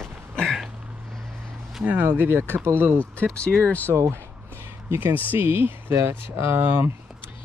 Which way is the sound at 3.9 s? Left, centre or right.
Right.